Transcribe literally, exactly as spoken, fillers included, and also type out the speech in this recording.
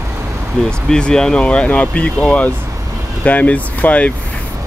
Place busy, I know, right now peak hours. The time is five.